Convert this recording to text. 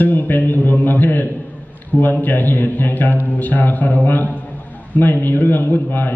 ซึ่งเป็นอุดมเพศ ควรแก่เหตุแห่งการบูชาคารวะ ไม่มีเรื่องวุ่นวาย